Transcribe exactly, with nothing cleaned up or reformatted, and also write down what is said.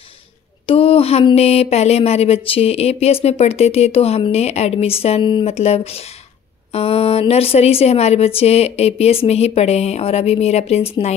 तो हमने पहले हमारे बच्चे A P S में पढ़ते थे, तो हमने एडमिशन मतलब नर्सरी से हमारे बच्चे A P S में ही पढ़े हैं और अभी मेरा प्रिंस नाइन।